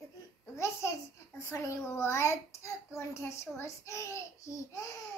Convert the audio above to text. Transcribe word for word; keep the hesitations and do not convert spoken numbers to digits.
This is a funny word, Brontosaurus. He.